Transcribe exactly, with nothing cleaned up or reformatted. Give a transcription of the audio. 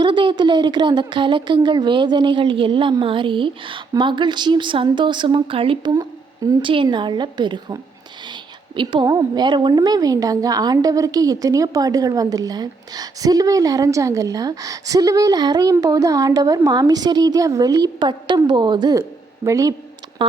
இருதயத்தில் இருக்கிற அந்த கலக்கங்கள், வேதனைகள் எல்லாம் மாறி மகிழ்ச்சியும் சந்தோஷமும் களிப்பும் இன்றைய நாளில் பெருகும். இப்போ வேறு ஒன்றுமே வேண்டாங்க. ஆண்டவருக்கே எத்தனையோ பாடுகள் வந்துல்ல, சிலுவையில் அரைஞ்சாங்கல்ல. சிலுவையில் அறையும் போது ஆண்டவர் மாமிச ரீதியாக வெளிப்பட்டும் போது வெளி.